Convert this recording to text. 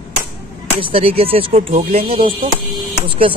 इस तरीके से इसको ठोक लेंगे दोस्तों। उसके।